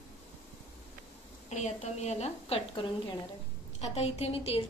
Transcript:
आणि आता मी याला कट करून घेणार आहे. आता इथे मी तेल